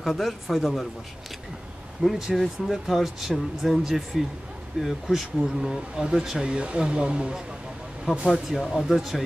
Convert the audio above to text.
Kadar faydaları var. Bunun içerisinde tarçın, zencefil, kuşburnu, adaçayı, ıhlamur, papatya, adaçayı.